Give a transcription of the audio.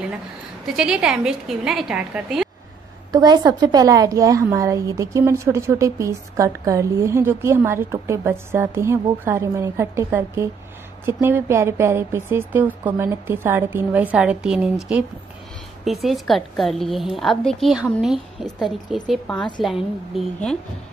लेना। तो चलिए टाइम वेस्ट किए बिना स्टार्ट करते हैं। तो गाइस सबसे पहला आइडिया है हमारा ये। देखिए मैंने छोटे छोटे पीस कट कर लिए हैं, जो कि हमारे टुकड़े बच जाते हैं वो सारे मैंने इकट्ठे करके जितने भी प्यारे प्यारे पीसेज थे उसको मैंने 3.5 बाई 3.5 इंच के पीसेज कट कर लिए हैं। अब देखिए हमने इस तरीके से 5 लाइन ली हैं।